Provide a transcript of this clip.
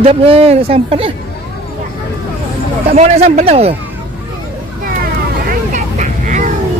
Sedapnya naik sampan ya. Tak mau naik sampan tau tu?